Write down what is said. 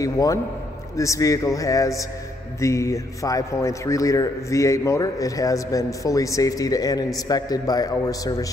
One. This vehicle has the 5.3 liter V8 motor. It has been fully safetied and inspected by our service.